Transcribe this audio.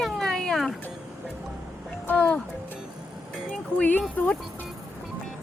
ยังไงอ่ะ เออ ยิ่งคุยยิ่งซุด